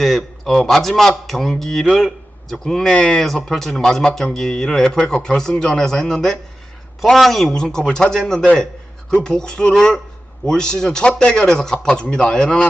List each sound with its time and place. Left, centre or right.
0.0 s speech: centre
2.9 s speech: centre
3.2 s speech: centre